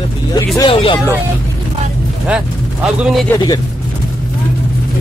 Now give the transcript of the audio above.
फिर किसमें आओगे आप लोग? हैं? आपको भी नहीं दिया टिकट?